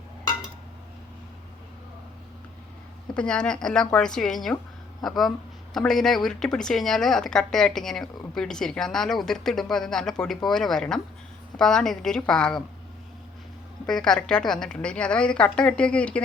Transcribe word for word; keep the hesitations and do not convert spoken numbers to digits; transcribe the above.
ഇപ്പം ഞാൻ എല്ലാം കുഴച്ച് കഴിഞ്ഞു. അപ്പം നമ്മളിങ്ങനെ ഉരുട്ടി പിടിച്ച് കഴിഞ്ഞാൽ അത് കട്ടയായിട്ടിങ്ങനെ പിടിച്ചിരിക്കണം. എന്നാലും ഉതിർത്തിടുമ്പോൾ അത് നല്ല പൊടി പോലെ വരണം. അപ്പോൾ അതാണ് ഇതിന്റെ ഒരു പാകം. അപ്പോൾ ഇത് കറക്റ്റായിട്ട് വന്നിട്ടുണ്ട്. ഇനി അഥവാ ഇത് കട്ട കെട്ടിയൊക്കെ ഇരിക്കുന്ന.